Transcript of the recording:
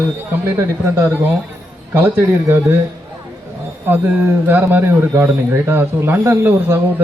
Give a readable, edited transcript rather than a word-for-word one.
கம்ப்ளீட்டாக டிஃப்ரெண்ட்டாக இருக்கும். களைச்செடி இருக்காது, அது வேறு மாதிரி ஒரு கார்டனிங், ரைட்டா? ஸோ லண்டனில் ஒரு சகோதரர்.